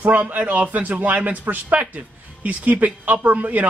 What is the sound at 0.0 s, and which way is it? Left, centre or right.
Speech, right.